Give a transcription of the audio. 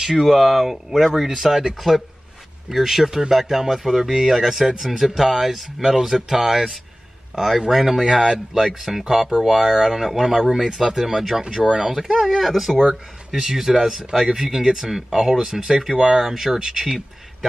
You whatever you decide to clip your shifter back down with, whether it be, like I said, some zip ties, metal zip ties. I randomly had like some copper wire. I don't know, one of my roommates left it in my junk drawer, and I was like, yeah, this will work. Just use it as, like, if you can get a hold of some safety wire, I'm sure it's cheap.